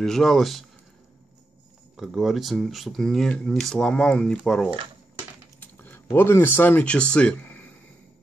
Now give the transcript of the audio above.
Прижалось, как говорится, чтобы не сломал, не порвал. Вот они, сами часы.